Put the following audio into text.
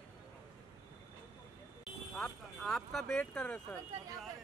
आपका वेट कर रहे हैं सर।